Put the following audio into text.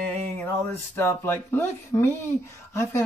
And all this stuff. Like, look at me. I've got